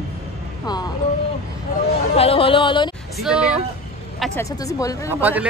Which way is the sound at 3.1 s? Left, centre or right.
Centre.